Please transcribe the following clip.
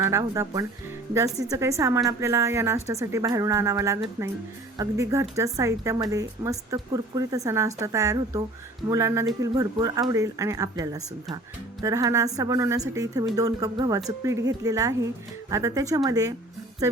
आहोत आपण. जास्तीचं काही सामान आपल्याला या नाश्त्यासाठी बाहेरून आणावं लागत नाही. अगदी घरच्याच साहित्यामध्ये मस्त कुरकुरीत असा नाश्ता तयार होतो. मुलांना देखील भरपूर आवडेल आणि आपल्याला सुद्धा. तर हा नाश्ता बनवण्यासाठी इथे मी 2 कप गव्हाचं पीठ घेतलेलं आहे. आता त्याच्यामध्ये